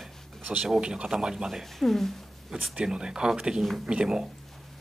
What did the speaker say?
そして大きな塊まで映っているので、科学的に見ても。